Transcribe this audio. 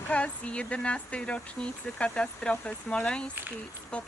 Okazji 11. rocznicy katastrofy smoleńskiej.